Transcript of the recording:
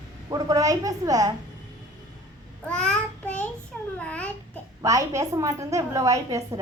கூட கூட வாய் பேசுவ? வா பேச மாட்டேன். வாய் பேச மாட்டேன், இவ்வளோ வாய் பேசுகிற.